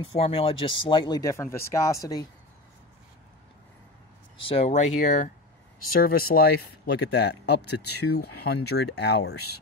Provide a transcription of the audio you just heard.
Formula, just slightly different viscosity. So right here, service life, look at that, up to 200 hours.